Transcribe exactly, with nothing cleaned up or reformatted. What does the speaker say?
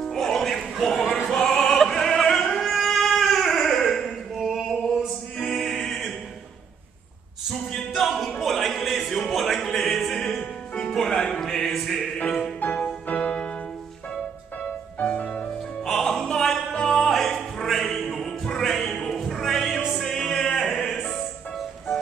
Oh, di cuor va ben così. Su vietnam un po' la inglese, un po' la inglese, un po' la inglese. Ah, my life, pray you, pray you, pray you say yes.